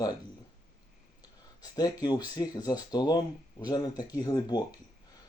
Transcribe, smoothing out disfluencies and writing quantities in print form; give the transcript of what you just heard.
Стадії. Стеки у всіх за столом вже не такі глибокі.